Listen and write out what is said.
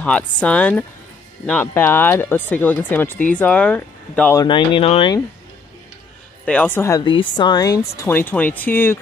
Hot sun. Not bad. Let's take a look and see how much these are. $1.99. They also have these signs, 2022.